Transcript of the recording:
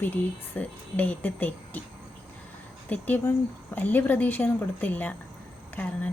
Periods date തെറ്റിയപ്പം വലിയ പ്രതീക്ഷയൊന്നും കൊടുത്തില്ല. കാരണം.